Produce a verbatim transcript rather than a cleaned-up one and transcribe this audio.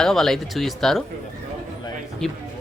వాళ్ళైతే చూపిస్తారు.